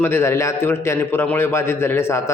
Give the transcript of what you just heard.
मध्ये झालेल्या अतिवृष्टी आणि पुरामुळे बाधित झालेल्या सातारा.